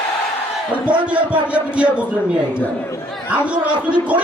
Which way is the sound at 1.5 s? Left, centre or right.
Centre.